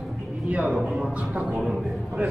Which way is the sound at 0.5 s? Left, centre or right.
Right.